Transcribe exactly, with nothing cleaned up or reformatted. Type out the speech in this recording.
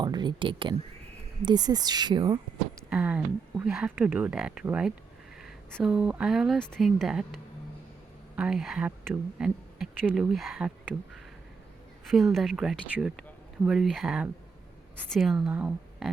Already taken. This is sure, and we have to do that, right? So I always think that I have to, and actually we have to feel that gratitude what we have still now.